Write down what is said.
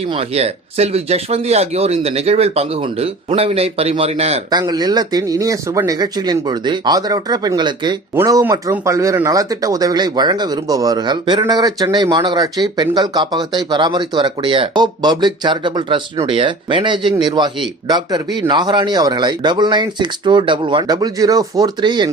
ஆகிய செல்வி ஜஸ்வந்தி ஆகியோர் இந்த நிகழ்வில் பங்கு கொண்டு உணவினை பரிமாறினர். தங்கள் இல்லத்தின் இனிய சுப நிகழ்ச்சிகளின் பொழுது ஆதரவற்ற பெண்களுக்கு உணவு மற்றும் பல்வேறு நலத்திட்ட உதவிகளை வழங்க விரும்புபவர்கள் பெருநகர சென்னை மாநகராட்சி பெண்கள் காப்பகத்தை பராமரித்து வரக்கூடிய hope public charitable டிரஸ்டினுடைய managing நிர்வாகி டாக்டர் வி நாகராணி அவர்களை 9962110043.